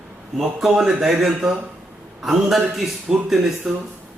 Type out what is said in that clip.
మొక్కవని ధైర్యంతో అందరికీ స్ఫూర్తినిస్తూ.